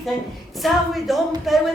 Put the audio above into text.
Cały dom pełen.